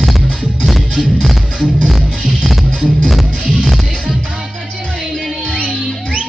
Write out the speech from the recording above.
एका पापाची मैनणी.